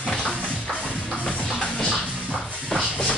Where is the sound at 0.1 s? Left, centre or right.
Centre.